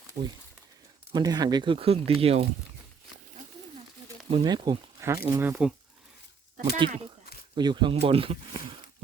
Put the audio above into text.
อุ้ย มันได้หักได้คือครึ่งเดียว มึงแม่ผมหักออกมาผม มันกิ๊ก ก็อยู่ข้างบน